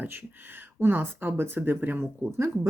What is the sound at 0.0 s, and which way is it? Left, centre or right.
Speech, right.